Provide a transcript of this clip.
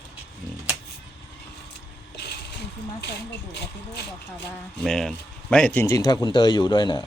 เดี๋ยวสิมาส่งดูๆ ก็สิรู้ดอกค่ะว่า แม่นไม่จริง ๆ ถ้าคุณเตยอยู่ด้วยน่ะ